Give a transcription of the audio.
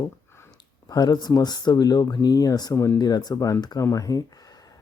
फारच मस्त विलोभनीय असं मंदिराचं बांधकाम आहे.